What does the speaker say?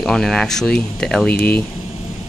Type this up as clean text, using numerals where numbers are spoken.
On it actually, the LED.